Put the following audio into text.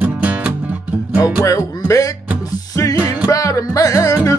Well, make a scene about a man.